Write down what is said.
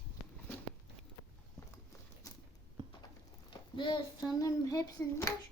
Ve sanırım hepsinde.